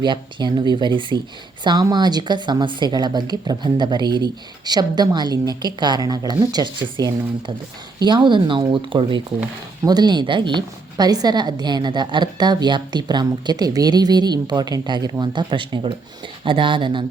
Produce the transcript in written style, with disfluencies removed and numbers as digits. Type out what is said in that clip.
ವ್ಯಾಪ್ತಿಯನ್ನು ವಿವರಿಸಿ. ಸಾಮಾಜಿಕ ಸಮಸ್ಯೆಗಳ ಬಗ್ಗೆ ಪ್ರಬಂಧ ಬರೆಯಿರಿ. ಶಬ್ದ ಮಾಲಿನ್ಯಕ್ಕೆ ಕಾರಣಗಳನ್ನು ಚರ್ಚಿಸಿ ಎನ್ನುವಂಥದ್ದು. ಯಾವುದನ್ನು ನಾವು ಓದ್ಕೊಳ್ಬೇಕು? ಮೊದಲನೇದಾಗಿ ಪರಿಸರ ಅಧ್ಯಯನದ ಅರ್ಥ, ವ್ಯಾಪ್ತಿ, ಪ್ರಾಮುಖ್ಯತೆ very very important ಆಗಿರುವಂಥ ಪ್ರಶ್ನೆಗಳು. ಅದಾದ ನಂತರ.